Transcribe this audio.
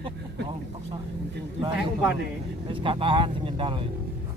Rontok sak untung-untung. Umpane. Wis gak tahan sing nyendal.